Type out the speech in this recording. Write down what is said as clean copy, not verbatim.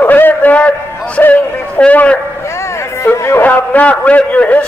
Heard that saying before? If you have not read your history.